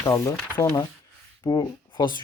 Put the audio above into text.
Kaldı. Sonra bu fasulye.